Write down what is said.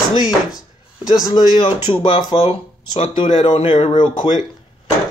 Sleeves, just a little, 2x4. So I threw that on there real quick.